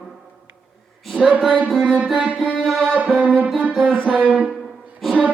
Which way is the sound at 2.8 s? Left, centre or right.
Right.